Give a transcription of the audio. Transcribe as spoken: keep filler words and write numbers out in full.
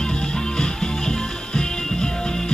(no speech)